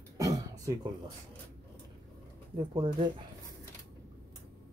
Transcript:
吸い込みます。で、これで。